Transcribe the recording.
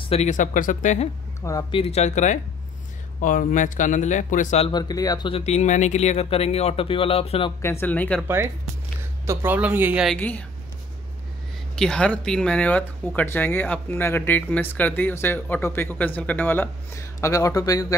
इस तरीके से आप कर सकते हैं और आप भी रिचार्ज कराएं और मैच का आनंद लें पूरे साल भर के लिए। आप सोचें 3 महीने के लिए अगर करेंगे ऑटो पे वाला ऑप्शन आप कैंसिल नहीं कर पाए तो प्रॉब्लम यही आएगी कि हर 3 महीने बाद वो कट जाएंगे। आपने अगर डेट मिस कर दी उसे ऑटो पे को कैंसिल करने वाला, अगर ऑटो पे को